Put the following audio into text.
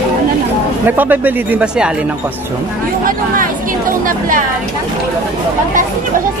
Nagpabibili din ba si Ali ng costume? Yung ano nga, skin tone na black. Fantastic ba siya?